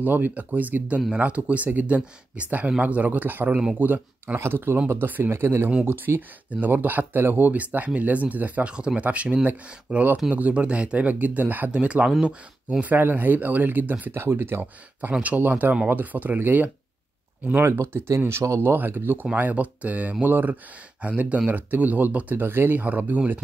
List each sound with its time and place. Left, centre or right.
0.0 s speech: right
4.4 s speech: right
11.7 s speech: centre
12.8 s speech: right
17.6 s speech: right
18.6 s speech: right